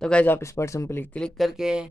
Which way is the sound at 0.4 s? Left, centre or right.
Left.